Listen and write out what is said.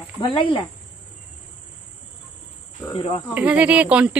ଭଲ ଲାଗିଲା? ସେ ଟିକେ।